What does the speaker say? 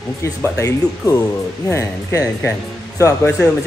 Mungkin sebab Thai look kot kan. So aku rasa macam